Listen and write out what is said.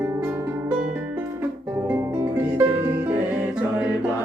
우리들의 절반.